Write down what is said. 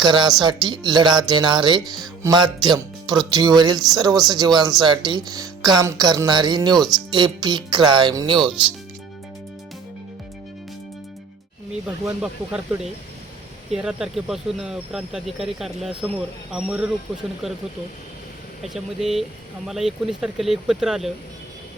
करासाठी लढा देणारे माध्यम, पृथ्वीवरील सर्व सजीवांसाठी काम करणारी news, AP crime news. मी भगवान बापू खारतोडे 13 तारखेपासून प्रांताधिकारी कार्यालयासमोर आमरण उपोषण करत होतो. त्याच्यामध्ये आम्हाला 19 तारखेला एक पत्र आलं.